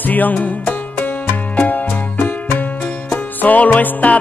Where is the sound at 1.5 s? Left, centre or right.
Left.